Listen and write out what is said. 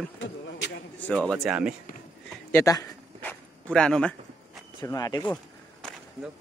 So अब चाहिँ हामी यता पुरानोमा छिर्नु आँटेको।